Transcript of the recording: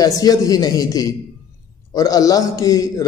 हैसियत ही नहीं थी और अल्लाह की।